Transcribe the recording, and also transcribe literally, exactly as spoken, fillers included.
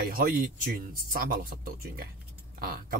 係可以轉三百六十度轉嘅。啊，咁。